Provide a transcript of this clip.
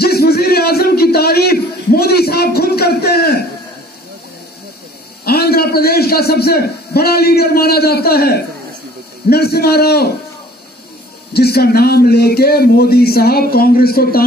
जिस वजीर आजम की तारीफ मोदी साहब खुद करते हैं, आंध्र प्रदेश का सबसे बड़ा लीडर माना जाता है नरसिम्हा राव, जिसका नाम लेके मोदी साहब कांग्रेस को।